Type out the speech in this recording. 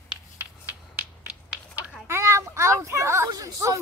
Okay. And I wasn't so.